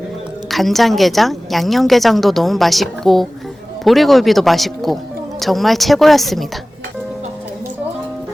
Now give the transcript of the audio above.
간장게장, 양념게장도 너무 맛있고 보리굴비도 맛있고 정말 최고였습니다.